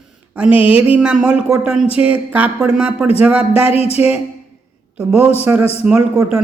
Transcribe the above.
અને હેવીમાં મલ કોટન છે, કાપડમાં પણ જવાબદારી છે. તો બહુ સરસ મલ કોટન.